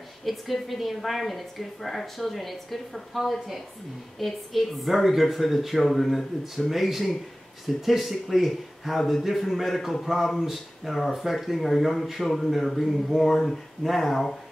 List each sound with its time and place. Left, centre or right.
0.2 s a woman's voice: centre